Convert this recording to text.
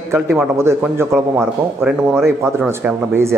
கழட்டி மாட்டும் போது கொஞ்சம் குழப்பமாக இருக்கும். 2-3 முறை பார்த்துட்டோம்னு வச்சுக்கோங்க, ரொம்ப ஈஸியாக.